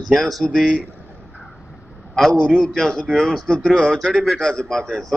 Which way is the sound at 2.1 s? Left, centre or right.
Centre.